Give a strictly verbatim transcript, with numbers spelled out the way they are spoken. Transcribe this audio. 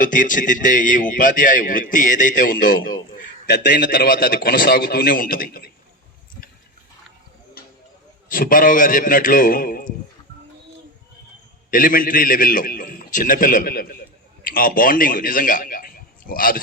తీర్చిదిద్దే ఈ ఉపాధ్యాయ వృత్తి ఏదైతే ఉందో, పెద్దయిన తర్వాత అది కొనసాగుతూనే ఉంటుంది. సుబ్బారావు గారు చెప్పినట్లు ఎలిమెంటరీ లెవెల్లో చిన్నపిల్లలు ఆ బాండింగ్ నిజంగా అది.